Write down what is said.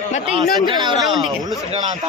ಮತ್ತೆ ಇನ್ನೊಂದು ರೌಂಡಿಗೆ ಹುಲ್ಲು ಸಂಗ್ರಹಣ ಅಂತ.